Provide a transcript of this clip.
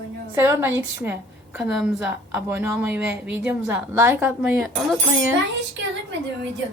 Sen oradan yetişme. Kanalımıza abone olmayı ve videomuza like atmayı unutmayın. Ben hiç gözükmedim videoda.